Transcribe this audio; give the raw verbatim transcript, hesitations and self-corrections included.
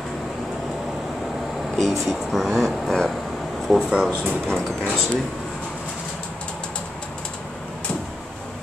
Eight feet per minute at four thousand pound capacity.